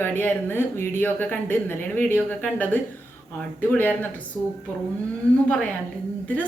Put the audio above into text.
പരിപാടിയായിരുന്നു. വീഡിയോ ഒക്കെ കണ്ട്, ഇന്നലെയാണ് വീഡിയോ ഒക്കെ കണ്ടത്. അടിപൊളിയായിരുന്നു കേട്ടോ, സൂപ്പർ, ഒന്നും പറയാനില്ല. എന്ത്.